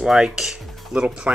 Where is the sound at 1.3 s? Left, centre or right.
Right.